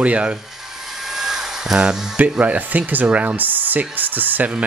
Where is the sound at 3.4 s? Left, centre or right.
Right.